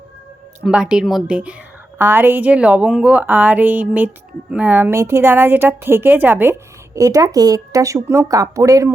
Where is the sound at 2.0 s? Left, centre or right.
Right.